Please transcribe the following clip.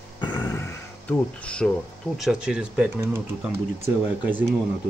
Тут что? Тут сейчас через 5 минут там будет целое казино на той.